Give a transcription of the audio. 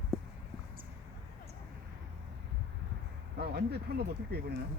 나 완전 탄도 높일게, 이번에는.